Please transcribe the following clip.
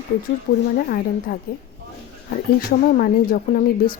প্রচুর পরিমাণে আয়রন থাকে। আর এই সময় মানে যখন আমি বেশ।